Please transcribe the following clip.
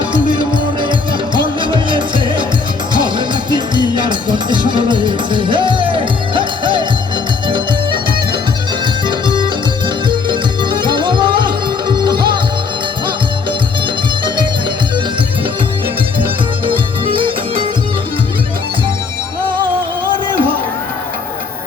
তুলির মোড়ে একটা হল রয়েছে, হলে নাকি এয়ার কন্ডিশন রয়েছে। হে, হে, হে। বাবা, বাবা, আহা, আহা। আরে ভাই।